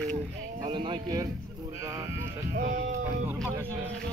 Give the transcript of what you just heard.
Ale najpierw, kurwa, przed tą fajną jakże.